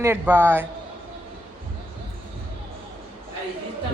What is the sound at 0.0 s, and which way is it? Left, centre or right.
Speech, centre.